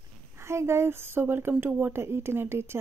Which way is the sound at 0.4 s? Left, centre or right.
Right.